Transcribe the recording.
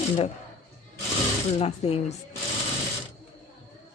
இந்த ஃபுல்லாக ஸ்லீவ்ஸ்.